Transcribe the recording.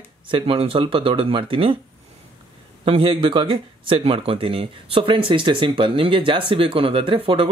Set ಮಾಡಿ ಒಂದು ಸ್ವಲ್ಪ ದೊಡ್ಡದು ಮಾಡ್ತೀನಿ, ನಮ್ಗೆ ಹೇಗೆ ಬೇಕೋ ಹಾಗೆ ಸೆಟ್ ಮಾಡ್ಕೊತೀನಿ. ಸೊ ಫ್ರೆಂಡ್ಸ್, ಇಷ್ಟೇ ಸಿಂಪಲ್. ನಿಮಗೆ ಜಾಸ್ತಿ ಬೇಕು ಅನ್ನೋದಾದ್ರೆ ಫೋಟೋಗಳು.